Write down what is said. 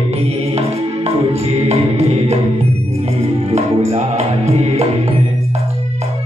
तुझे मेरे गीत बुलाते हैं।